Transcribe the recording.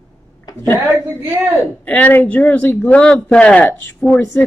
Jags again. And a jersey glove patch, 46